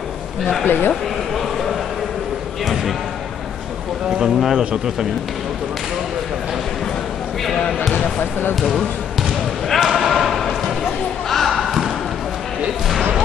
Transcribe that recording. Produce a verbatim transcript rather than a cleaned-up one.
En los playoffs. Ah, sí. Y con una de los otros también. Pero me falta el autobús.